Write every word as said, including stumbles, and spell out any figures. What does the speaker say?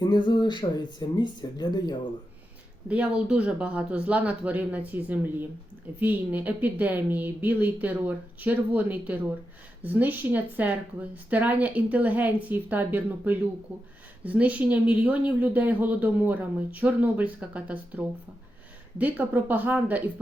І не залишається місця для диявола. Диявол дуже багато зла натворив на цій землі. Війни, епідемії, білий терор, червоний терор, знищення церкви, стирання інтелігенції в табірну пилюку, знищення мільйонів людей голодоморами, Чорнобильська катастрофа, дика пропаганда і.